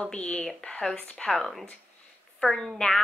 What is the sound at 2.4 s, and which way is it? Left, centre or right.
Speech, centre.